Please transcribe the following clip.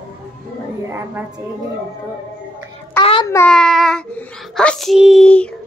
और ये बात है तो आमा हसी।